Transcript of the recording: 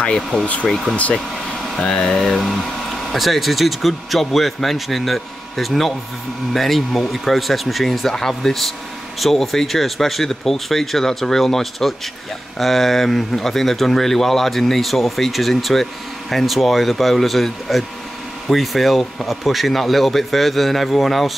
Higher pulse frequency. I say it's a good job worth mentioning that there's not many multi-process machines that have this sort of feature, especially the pulse feature. That's a real nice touch. Yep. I think they've done really well adding these sort of features into it, hence why the Bohlers are we feel, are pushing that little bit further than everyone else.